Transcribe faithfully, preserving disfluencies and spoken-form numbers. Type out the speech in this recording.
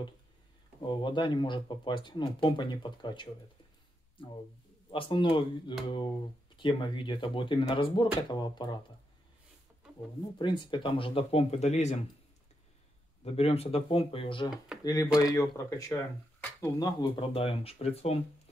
Вода не может попасть, ну, помпа не подкачивает. Основная тема видео — это будет именно разборка этого аппарата. Ну, в принципе, там уже до помпы долезем. Доберемся до помпы и уже, и либо ее прокачаем, ну, в наглую продаем шприцом.